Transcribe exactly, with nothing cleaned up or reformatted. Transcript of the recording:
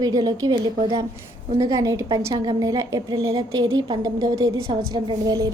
వీడియోలోకి వెళ్ళిపోదాం. ముందుగా నేటి పంచాంగం నెల ఏప్రిల్ నెల తేదీ పంతొమ్మిదవ తేదీ సంవత్సరం రెండు వేల.